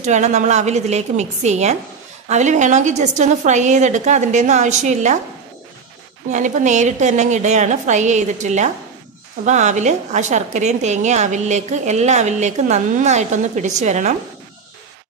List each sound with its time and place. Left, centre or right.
0.0 s a woman's voice: right
6.3 s a woman's voice: right